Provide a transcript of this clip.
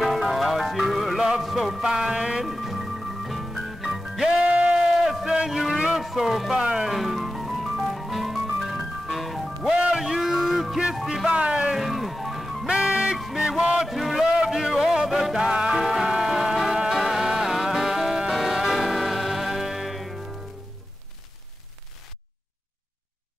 'Cause you love so fine. Yes, and you look so fine. Well, you kiss divine, makes me want to love you all the time.